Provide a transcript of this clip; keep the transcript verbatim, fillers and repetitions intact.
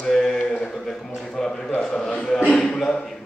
De, de, de cómo se hizo la película, o sea, de la película y.